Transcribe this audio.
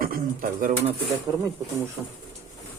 Так, зараз вона піде кормить, тому що.